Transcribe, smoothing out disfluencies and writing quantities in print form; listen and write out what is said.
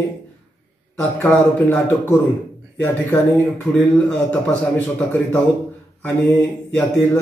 तात्काळ आरोपींना अटक करून या ठिकाणी पुढील तपास आम्ही स्वतः करीत आहोत आणि यातील.